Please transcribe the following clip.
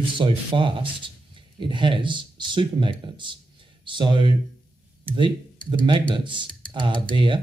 So fast, it has supermagnets. So the magnets are there.